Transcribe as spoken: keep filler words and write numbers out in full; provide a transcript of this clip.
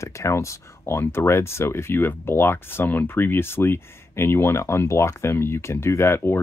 Accounts on Threads. So if you have blocked someone previously and you want to unblock them, you can do that, or